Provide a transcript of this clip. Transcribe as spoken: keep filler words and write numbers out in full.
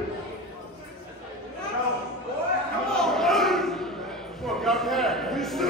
Come on, got that.